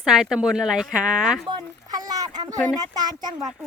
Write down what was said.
ทรายตำบลอะไรคะ ตำบลพลานอำเภอนาตาลจังหวัดอุ